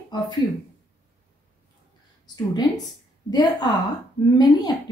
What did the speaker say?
A few. Students, there are many activities.